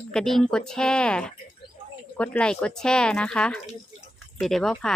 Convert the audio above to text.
กระดิ่งกดแชร์ กดไลค์กดแชร์นะคะ สิได้บ่พลาด